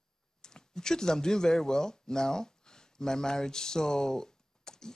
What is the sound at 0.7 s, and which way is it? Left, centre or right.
Speech, centre.